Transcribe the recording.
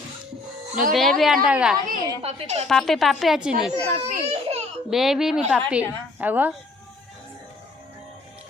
నువ్వు బేబీ అంటావుగా, పప్పి పప్పి వచ్చింది. బేబీ మీ పప్పి అగో.